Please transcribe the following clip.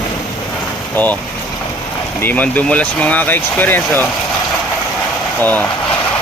Oh. Hindi man dumulas mga ka-experience, oh. Oh.